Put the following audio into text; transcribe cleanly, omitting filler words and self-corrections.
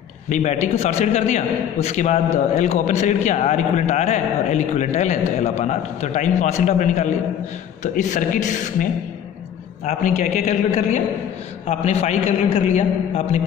भाई बैटरी को short circuit कर दिया, उसके बाद एल को ओपन सर्किट किया, R equivalent are है और L equivalent L है, तो L upon are, तो टाइम कांस्टेंट आपने निकाल लिया। तो इस सर्किट्स में आपने क्या क्या कैलकुलेट कर लिया, आपने फाई कैलकुलेट कर लिया, आपने।